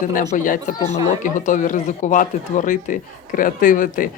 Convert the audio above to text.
Не бояться помилок і готові ризикувати, творити, креативити.